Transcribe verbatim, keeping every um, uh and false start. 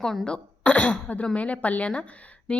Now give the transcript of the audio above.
ಕೊಂಡು ಅದ್ರ ಮೇಲೆ ಪಲ್ಯನ.